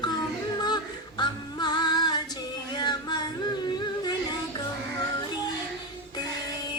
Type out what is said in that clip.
కొమ్మ అమ్మా జయ మంగళ గౌరీ.